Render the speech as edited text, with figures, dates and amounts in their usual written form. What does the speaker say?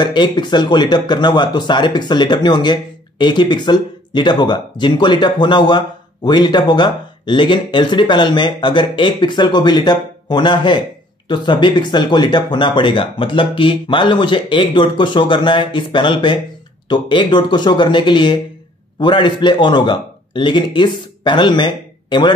अगर एक पिक्सल को लिटअप करना हुआ तो सारे pixel lit up नहीं होंगे, एक ही pixel lit up होगा। जिनको लिटअप होना हुआ वही लिटअप होगा। लेकिन एलसीडी पैनल में अगर एक पिक्सल को भी लिटअप होना है तो सभी पिक्सल को लिटअप होना पड़ेगा। मतलब कि मान लो मुझे एक डॉट को शो करना है इस पैनल पे, तो एक डॉट को शो करने के लिए पूरा डिस्प्ले ऑन होगा, लेकिन इस पैनल में एमोलेड।